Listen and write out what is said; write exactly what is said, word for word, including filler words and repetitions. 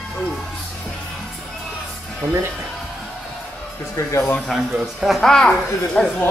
One minute. It's crazy how long time goes. Ha ha!